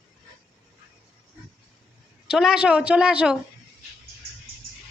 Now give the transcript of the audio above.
চলে আসো, চলে আসো।